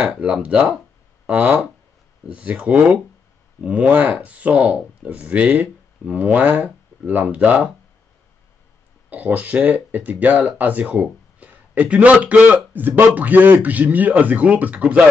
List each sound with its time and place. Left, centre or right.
0.1 s speech: centre
9.1 s speech: centre